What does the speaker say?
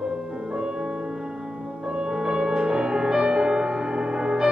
(no speech)